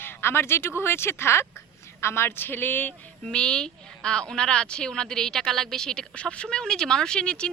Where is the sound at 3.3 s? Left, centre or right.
Centre.